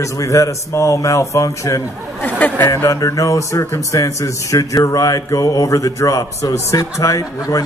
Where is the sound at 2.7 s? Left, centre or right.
Left.